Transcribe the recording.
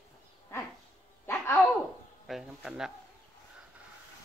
นั่น จับเอา ไปนำกันละ